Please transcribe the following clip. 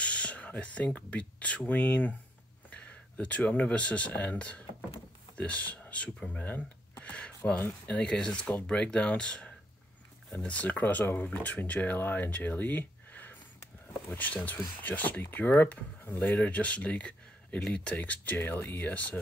I think, between the two omnibuses and this Superman. Well, in any case, it's called Breakdowns, and it's a crossover between JLI and JLE, which stands for Justice League Europe, and later Justice League Elite takes JLE as